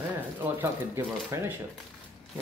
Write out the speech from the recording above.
Yeah, like I could give her an apprenticeship.